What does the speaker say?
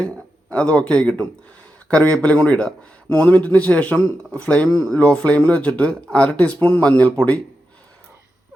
അത് ഓക്കെ ആയി കിട്ടും. കറിവേപ്പിലയും കൂടി ഇടുക. 3 മിനിറ്റിന് ശേഷം ഫ്ലെയിം ലോ ഫ്ലെയിമിൽ വെച്ചിട്ട് 1/2 ടീസ്പൂൺ മഞ്ഞൾപ്പൊടി.